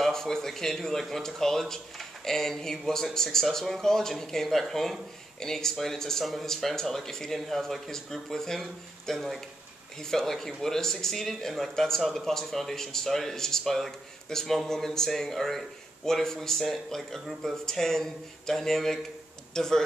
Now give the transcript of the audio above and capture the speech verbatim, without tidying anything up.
Off with a kid who like went to college and he wasn't successful in college, and he came back home and he explained it to some of his friends how like if he didn't have like his group with him, then like he felt like he would have succeeded. And like that's how the Posse Foundation started. It's just by like this one woman saying, all right, what if we sent like a group of ten dynamic, diverse